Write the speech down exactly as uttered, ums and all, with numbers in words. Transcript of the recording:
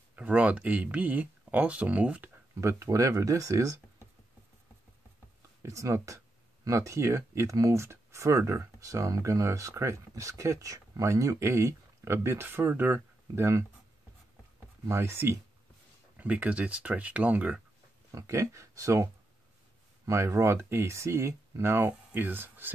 Rod A B also moved, but whatever this is, it's not, not here, it moved further. So I'm gonna sketch my new A a bit further than my C, because it stretched longer. Okay, so my rod A C now is